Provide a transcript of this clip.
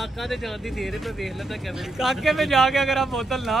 काका ते जान दी देर में वेख लेना कैमरे। काके में जाके अगर आप बोतल ना।